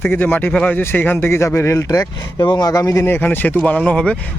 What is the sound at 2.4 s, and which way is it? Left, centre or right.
Speech, left.